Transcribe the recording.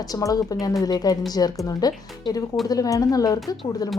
പച്ചമുളക് ഇപ്പം ഞാൻ ഇതിലേക്ക് അരിഞ്ഞ് ചേർക്കുന്നുണ്ട്. എരിവ് കൂടുതൽ വേണമെന്നുള്ളവർക്ക് കൂടുതൽ.